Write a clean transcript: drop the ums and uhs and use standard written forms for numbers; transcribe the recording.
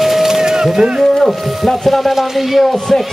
Det blir upp. Platserna mellan 9 och 6.